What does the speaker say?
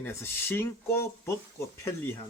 에서 신고 벗고 편리한.